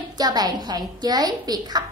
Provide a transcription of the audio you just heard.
Cho bạn hạn chế việc hấp.